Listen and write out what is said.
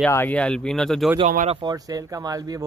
ये आ गया अल्पिनो। तो जो जो हमारा फॉर सेल का माल भी है वो।